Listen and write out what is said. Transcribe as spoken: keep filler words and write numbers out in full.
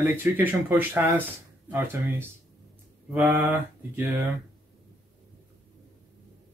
الکتریکشون پشت هست آرتمیس و دیگه.